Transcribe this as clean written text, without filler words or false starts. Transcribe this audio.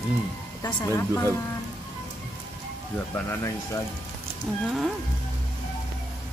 Kita sarapan. You have banana inside.